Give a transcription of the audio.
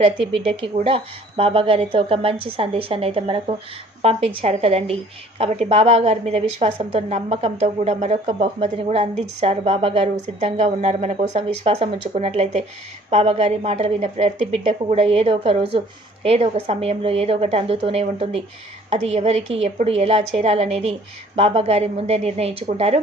ప్రతి బిడ్డకి కూడా బాబాగారితో ఒక మంచి సందేశాన్ని అయితే మనకు పంపించారు కదండి. కాబట్టి బాబాగారి మీద విశ్వాసంతో, నమ్మకంతో కూడా మరొక బహుమతిని కూడా అందించారు. బాబాగారు సిద్ధంగా ఉన్నారు మన కోసం. విశ్వాసం ఉంచుకున్నట్లయితే బాబాగారి మాటలు విన్న ప్రతి బిడ్డకు కూడా ఏదో ఒక రోజు, ఏదో ఒక సమయంలో ఏదో ఒకటి అందుతూనే ఉంటుంది. అది ఎవరికి ఎప్పుడు ఎలా చేరాలనేది బాబాగారి ముందే నిర్ణయించుకుంటారు.